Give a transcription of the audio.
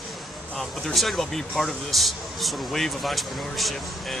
But they're excited about being part of this sort of wave of entrepreneurship.